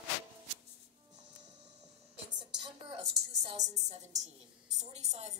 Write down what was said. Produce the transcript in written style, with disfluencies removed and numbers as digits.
In September of 2017, 45.